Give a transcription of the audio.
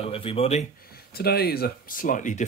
Hello everybody. Today is a slightly different